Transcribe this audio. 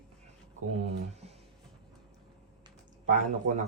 Kung paano ko na.